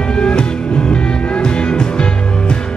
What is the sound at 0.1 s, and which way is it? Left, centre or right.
Music, left.